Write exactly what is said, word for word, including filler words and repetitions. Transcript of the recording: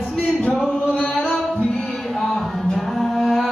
Me know that I'll be alright.